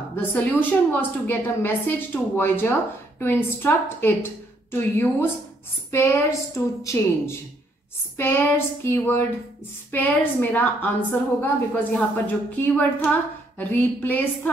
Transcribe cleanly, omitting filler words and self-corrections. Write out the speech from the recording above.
The solution was to get a message to Voyager to instruct it to use spares to change. Spares keyword, spares मेरा answer होगा because यहां पर जो keyword था replace था।